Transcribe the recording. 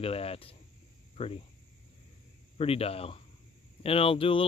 Look at that. Pretty, pretty dial. And I'll do a little